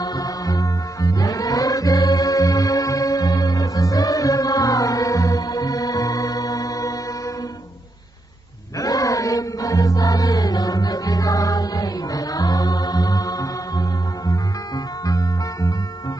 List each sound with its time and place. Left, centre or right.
0.0 s music: left
8.8 s music: left